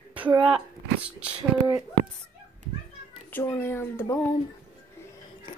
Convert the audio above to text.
Pratchett, Julian de Bomb.